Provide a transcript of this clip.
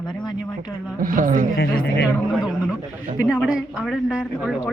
വളരെ മാന്യമായിട്ടുള്ള ഡ്രസ്സിങ് ആണെന്ന് തോന്നുന്നു. പിന്നെ അവിടെ ഉണ്ടായിരുന്ന.